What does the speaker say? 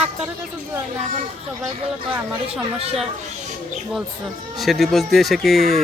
ডাক্তারের কাছে যায় না, এখন সবাই বলে কয় আমারই সমস্যা বলছে। সে ডিভোর্স দিয়ে সে কি?